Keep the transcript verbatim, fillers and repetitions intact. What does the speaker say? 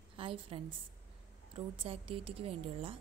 Hi friends, Roots ആക്ടിവിറ്റിക്ക് വേണ്ടിയുള്ള.